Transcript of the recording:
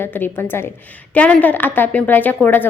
तरी पण चालेल. त्यानंतर आता पिंपळाच्या खोडाजवळ.